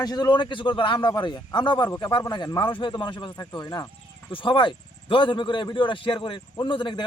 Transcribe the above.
মানুষ অনেক কিছু করতে পারে, আমরা পারি, আমরা পারবো, পারবো না কেন? মানুষ হয়ে তো মানুষের পাশে থাকতে হয় না। তো সবাই দয়া ধর্মী করে এই ভিডিওটা শেয়ার করে অন্যজনকে।